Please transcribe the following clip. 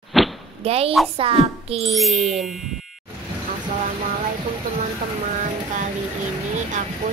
Guys, sakin. Assalamualaikum teman-teman. Kali ini aku